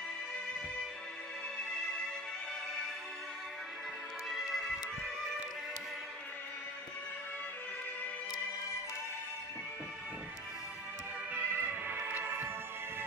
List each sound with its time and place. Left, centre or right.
4.3 s music: centre
11.3 s music: right